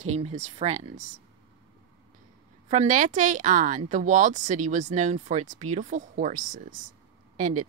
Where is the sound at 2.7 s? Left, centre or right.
Right.